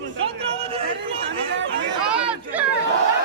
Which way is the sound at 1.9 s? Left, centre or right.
Centre.